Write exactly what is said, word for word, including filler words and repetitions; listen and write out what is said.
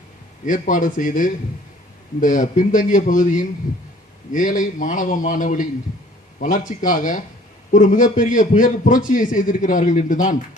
ஏற்பாடு செய்து இந்த பின்தங்கிய பகுதியின் ஏழை மாணவ மாணவிகளின் வளர்ச்சிக்காக ஒரு மிகப்பெரிய புயல் புரட்சியை செய்திருக்கிறார்கள் என்றுதான்.